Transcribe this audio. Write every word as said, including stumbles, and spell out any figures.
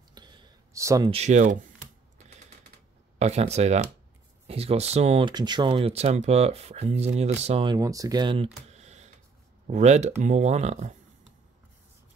Sun Chill. I can't say that. He's got sword, control your temper, friends on the other side once again. Red Moana.